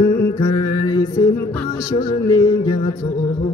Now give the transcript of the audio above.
དཀར་སེམས་པ་ཤོར་ནས་རྒྱ་མཚོ།